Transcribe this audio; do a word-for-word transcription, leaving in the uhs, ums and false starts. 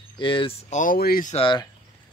Is always uh,